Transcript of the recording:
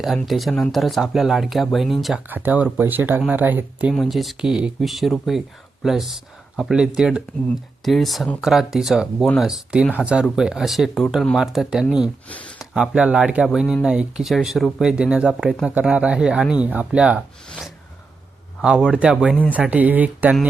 आणि त्याच्यानंतरच आपल्या लाडक्या बहिणींच्या खात्यावर पैसे टाकणार आहेत. ते म्हणजेच की 2100 रुपये प्लस आपले तीळ संक्रांतीचं बोनस 3000 रुपये, असे टोटल मारतात त्यांनी आपल्या लाडक्या बहिणींना 4100 रुपये देण्याचा प्रयत्न करणार आहे. आणि आपल्या आवडत्या बहिणींसाठी एक त्यांनी.